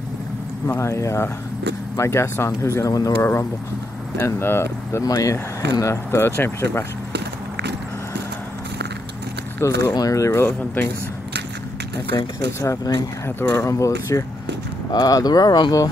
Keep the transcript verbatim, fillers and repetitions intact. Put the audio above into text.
My, uh, my guess on who's gonna win the Royal Rumble and uh, the money in the, the championship match. Those are the only really relevant things I think that's happening at the Royal Rumble this year. Uh, the Royal Rumble.